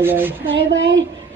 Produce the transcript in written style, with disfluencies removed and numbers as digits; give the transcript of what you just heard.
Bye bye.